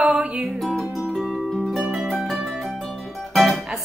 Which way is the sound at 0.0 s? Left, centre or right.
Right.